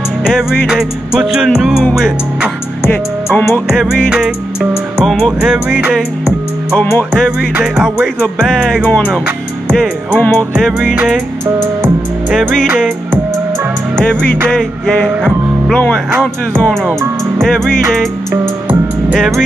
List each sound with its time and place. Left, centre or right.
0.3 s music: centre
7.6 s music: centre
8.8 s music: left
10.1 s music: left
12.6 s music: right
14.5 s music: centre
17.4 s music: centre
19.1 s music: centre